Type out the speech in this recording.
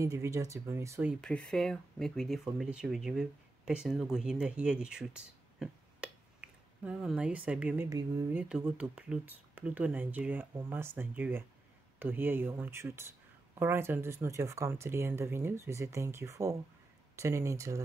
Individual to me. So you prefer make we dey for military regime wey person no go hear the truth. No, now you sabi, maybe we need to go to Pluto Nigeria or Mars Nigeria to hear your own truth. All right, on this note, you have come to the end of the news. We say thank you for tuning in to.